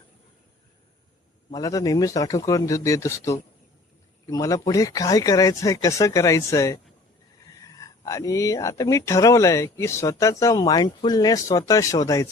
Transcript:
मला तर नेहमीच आठवण करून देत असतो की मला पुढे काय करायचं आहे, कसं करायचं आहे. आणि आता मी ठरवलंय की स्वतःचं माइंडफुलनेस स्वतः शोधायचं.